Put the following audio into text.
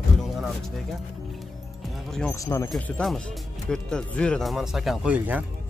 Anani ichida ekan. Yana bir yon qismlarini ko'rsatamiz. To'rtta zo'ridan mana sakan qo'yilgan.